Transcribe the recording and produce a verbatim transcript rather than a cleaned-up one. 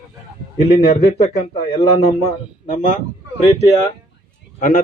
ಇಲ್ಲಿ ನೆರೆದಿರ್ತಕ್ಕಂಥ ಎಲ್ಲ ನಮ್ಮ ನಮ್ಮ ಪ್ರೀತಿಯ ಅಣ್ಣ.